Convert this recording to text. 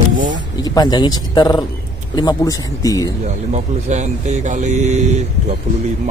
Iki panjangnya sekitar 50 cm. Ya, 50 cm kali 25.